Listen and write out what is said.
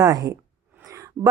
आहे.